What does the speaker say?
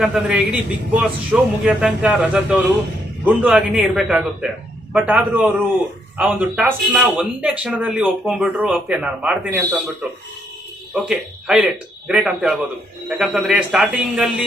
ಯಾಕಂತಂದ್ರೆ ಇಡೀ big boss show ಮುಗಿಯೋ ತನಕ ರಜತ್ ಅವರು ಗುಂಡು ಆಗಿನೇ ಇರ್ಬೇಕಾಗುತ್ತೆ. ಬಟ್ ಆದ್ರೂ ಅವರು ಆ ಒಂದು ಟಾಸ್ಕ್ ನ ಒಂದೇ ಕ್ಷಣದಲ್ಲಿ ಒಪ್ಕೊಂಡ್ಬಿಟ್ರು. ಓಕೆ, ನಾನು ಮಾಡ್ತೀನಿ ಅಂತ ಅಂದ್ಬಿಟ್ರು. Okay, highlight, great ಅಂತ ಹೇಳ್ಬೋದು. ಯಾಕಂತಂದ್ರೆ ಸ್ಟಾರ್ಟಿಂಗ್ ಅಲ್ಲಿ.